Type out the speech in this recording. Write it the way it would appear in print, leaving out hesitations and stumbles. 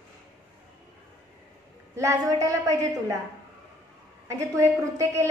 लाज वाटायला पाहिजे तुला. म्हणजे तू हे कृत्य केलं.